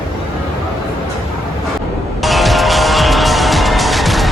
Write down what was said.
(no speech)